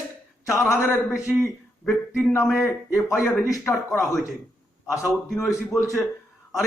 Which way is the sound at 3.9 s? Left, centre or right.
Left.